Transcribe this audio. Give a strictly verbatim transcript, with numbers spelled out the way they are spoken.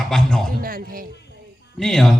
ลับบ้านนอน นานแท้ นี่เหรอ?